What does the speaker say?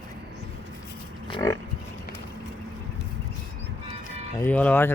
એ ઓલા.